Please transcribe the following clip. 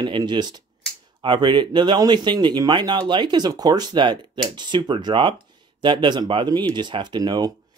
And just operate it. Now, the only thing that you might not like is, of course, that super drop. That doesn't bother me. You just have to know.